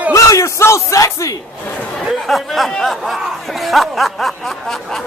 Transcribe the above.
Will, you're so sexy!